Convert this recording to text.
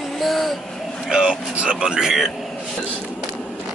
No, it's up under here.